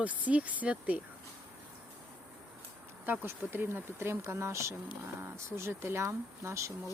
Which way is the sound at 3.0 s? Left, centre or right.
Right.